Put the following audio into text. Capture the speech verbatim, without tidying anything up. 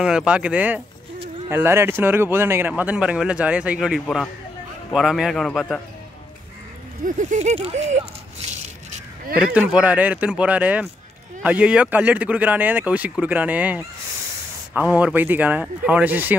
பார்க்குது. எல்லாரும் அடிச்சு நொறுக்க போதுன்னு நினைக்கிறேன். மதன் பாருங்க, வெளில ஜாலியாக சைக்கிள் ஓட்டிட்டு போகிறான். பொறாமையாக இருக்கு அவனை பார்த்தா. ரித்துன்னு போகிறாரு, ரித்துன்னு போகிறாரு. ஐயோ கல் எடுத்து கொடுக்குறானே, அந்த கௌஷிக் கொடுக்குறானே. அவன் ஒரு பைத்தியக்காரன், அவனோட சிஷ்யன்.